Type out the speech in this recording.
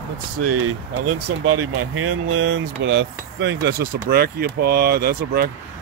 Let's see. I lent somebody my hand lens, but I think that's just a brachiopod. That's a brachiopod.